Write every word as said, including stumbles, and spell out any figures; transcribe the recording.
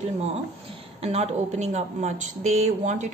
More and not opening up much. They want you.